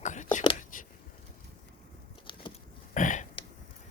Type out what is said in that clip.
그렇지, 그렇지.